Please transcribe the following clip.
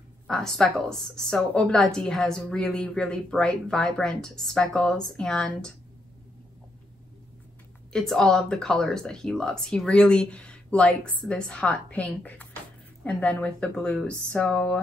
speckles. So Obladi has really, really bright, vibrant speckles, and it's all of the colors that he loves. He really likes this hot pink and then with the blues. So